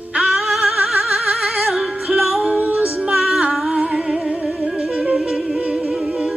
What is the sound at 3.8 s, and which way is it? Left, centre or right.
Music, centre.